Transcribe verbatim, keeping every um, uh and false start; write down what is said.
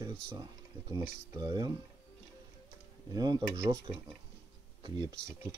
Это мы ставим. И он так жестко крепится. Тут.